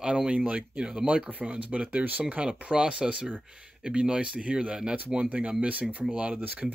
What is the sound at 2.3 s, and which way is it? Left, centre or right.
Speech, right.